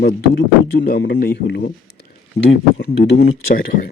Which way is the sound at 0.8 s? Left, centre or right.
Left.